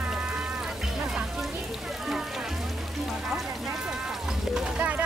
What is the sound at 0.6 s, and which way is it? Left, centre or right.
Music, centre.